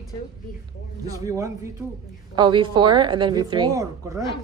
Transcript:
This V1, V2. Oh, V4 and then V3. V4, correct.